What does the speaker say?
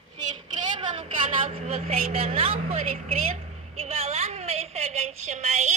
Se inscreva no canal se você ainda não for inscrito e vá lá no meu Instagram que chama.